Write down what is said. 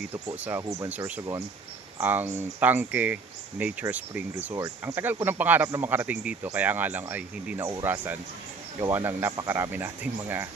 Dito po sa Juban, Sorsogon, ang Tangke Nature Spring Resort. Ang tagal ko ng pangarap na makarating dito, kaya nga lang ay hindi na orasan gawa ng napakarami nating mga